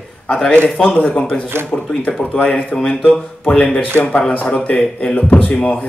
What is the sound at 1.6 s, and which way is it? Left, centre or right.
Speech, right.